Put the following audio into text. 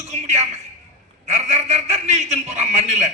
தூக்க முடியாம தர் தர் தர் தர் இழுத்துன்னு போறான் மண்ணுல.